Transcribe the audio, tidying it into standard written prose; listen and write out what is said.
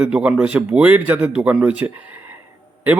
দোকান রয়েছে, বইয়ের যাদের দোকান রয়েছে।